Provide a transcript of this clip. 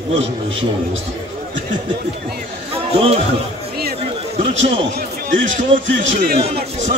Možemo još ovo ostalo. Dobro. Brčo i Škokić.